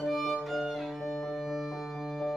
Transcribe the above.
(no speech)